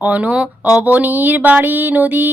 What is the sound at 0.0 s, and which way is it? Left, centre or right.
Speech, right.